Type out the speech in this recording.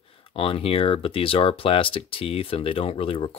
on here, but these are plastic teeth and they don't really